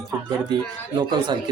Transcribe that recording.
खूप गर्दी, लोकलसारखी.